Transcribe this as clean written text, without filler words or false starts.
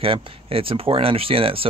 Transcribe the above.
Okay, it's important to understand that. So